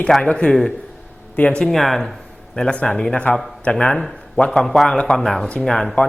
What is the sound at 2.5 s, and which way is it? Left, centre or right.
Speech, centre.